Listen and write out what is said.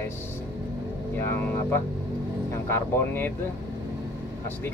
Yang apa? Yang karbonnya itu asli.